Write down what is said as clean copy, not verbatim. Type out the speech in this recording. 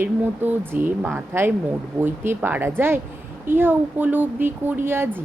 মতো যে মাথায় মোট বইতে পারা যায়, ইহা উপলব্ধি করিয়া।